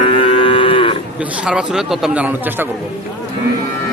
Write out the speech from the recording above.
কিছু সার বাছুরের দরদাম জানানোর চেষ্টা করব।